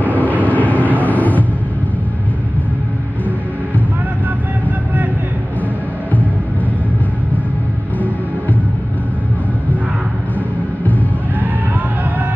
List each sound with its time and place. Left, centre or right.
0.0 s vehicle: left